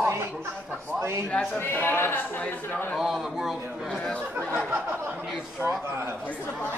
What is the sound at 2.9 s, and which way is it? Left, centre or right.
Speech, centre.